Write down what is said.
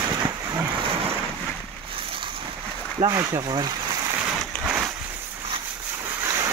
Lakad siya kuan.